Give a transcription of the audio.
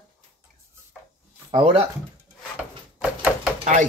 Ahora, ahí.